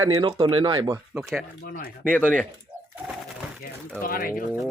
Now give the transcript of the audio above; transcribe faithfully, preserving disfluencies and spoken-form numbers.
อันนี้นกตัวน้อยๆบ่นกแคะ บ่หน่อยครับ นี่ตัวนี้ แค่ โอ้ ต่ออะไรอยู่